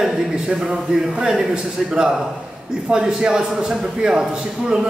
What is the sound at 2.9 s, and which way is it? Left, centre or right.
A man's voice, centre.